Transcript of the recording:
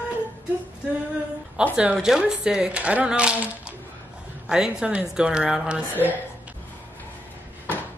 Also, Joe is sick. I don't know. I think something's going around, honestly.